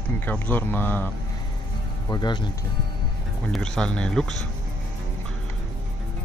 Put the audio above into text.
Обзор на багажники универсальные люкс.